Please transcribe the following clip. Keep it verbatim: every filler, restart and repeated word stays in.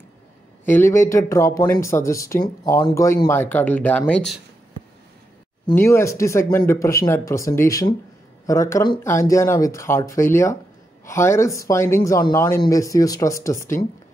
elevated troponin suggesting ongoing myocardial damage, new S T segment depression at presentation, recurrent angina with heart failure, high-risk findings on non-invasive stress testing.